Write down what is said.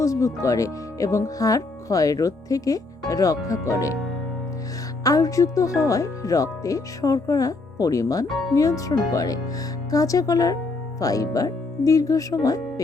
মজবুত করে এবং হাড় ক্ষয়রোধ থেকে রক্ষা করে। আঁশযুক্ত হওয়ায় রক্তে শর্করা পরিমাণ নিয়ন্ত্রণ করে। কাঁচা কলার ফাইবার দীর্ঘ সময়।